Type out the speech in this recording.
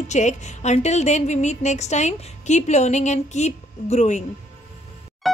Check. Until then, we meet next time. Keep learning and keep growing.